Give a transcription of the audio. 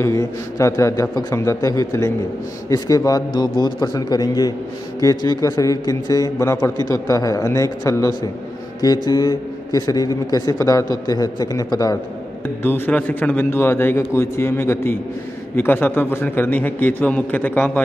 हुए छात्र अध्यापक समझाते हुए चलेंगे। इसके बाद दो बोध प्रश्न करेंगे। केचुए का शरीर किनसे बना प्रतीत होता है? अनेक छल्लों से। केचुए के शरीर में कैसे पदार्थ होते हैं? चिकने पदार्थ। दूसरा शिक्षण बिंदु आ जाएगा केचुए में गति। विकासात्मक प्रश्न करनी है। केचुआ मुख्यतः कहाँ पाया?